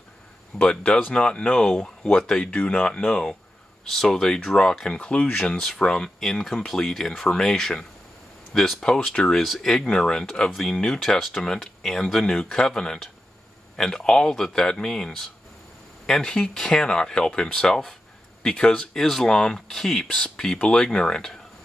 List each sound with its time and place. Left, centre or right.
0.7 s speech: left
1.7 s speech: centre
3.8 s speech: centre
5.5 s speech: centre